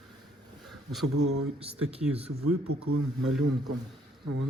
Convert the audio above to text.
Особливо ось такі з випуклим малюнком. Вони